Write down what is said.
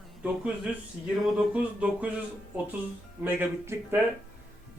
929 930 megabitlik de.